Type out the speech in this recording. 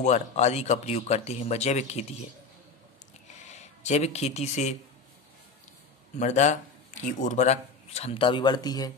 गोबर आदि का प्रयोग करते हैं, वह जैविक खेती है। जैविक खेती से मृदा की उर्वरक क्षमता भी बढ़ती है।